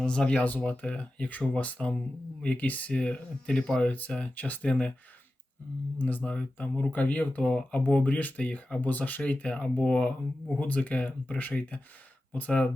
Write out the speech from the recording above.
Зав'язувати, якщо у вас там якісь теліпаються частини, не знаю, там рукавів, то або обріжте їх, або зашийте, або гудзики пришийте. Бо це